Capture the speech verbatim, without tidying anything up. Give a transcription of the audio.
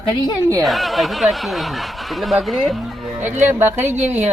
બકરી છે ને યાર, કશું કરતી નથી. એટલે બકરી? એટલે બકરી જેવી છે.